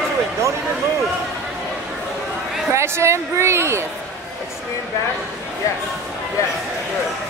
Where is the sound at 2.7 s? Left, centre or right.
Right.